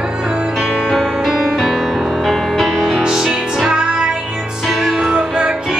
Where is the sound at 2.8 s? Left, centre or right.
Centre.